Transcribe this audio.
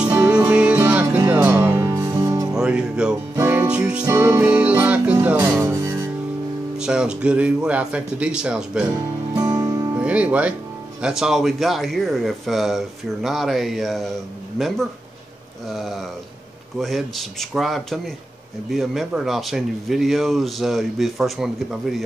Threw me like a dart. Or you could go, man shoots through me like a dart. Sounds good either way. I think the D sounds better. But anyway, that's all we got here. If you're not a member, go ahead and subscribe to me and be a member, and I'll send you videos. You'll be the first one to get my videos.